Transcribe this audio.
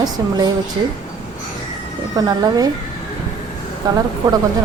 சிம்லேயே வச்சு. இப்போ நல்லாவே கலர் கூட கொஞ்சம்.